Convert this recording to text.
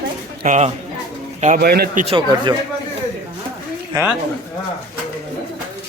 હા, આ ભાઈને જ પીછો કરજો. હા.